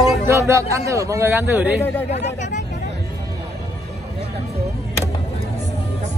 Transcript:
Được, được, ăn thử, mọi người ăn thử đi.